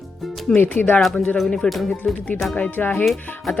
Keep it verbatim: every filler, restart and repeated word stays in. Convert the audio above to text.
मेथी डाळ आपण जी रवीने फेटून घेतली होती ती टाकायची आहे. आता.